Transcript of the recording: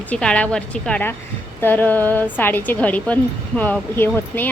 काढा, वरची काढा, तर साडीची घडी पण हे होत नाही.